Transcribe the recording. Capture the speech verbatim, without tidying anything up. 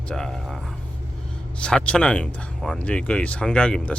자, 사천왕입니다. 완전히 거의 상작입니다.